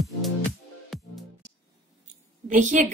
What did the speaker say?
देखिए।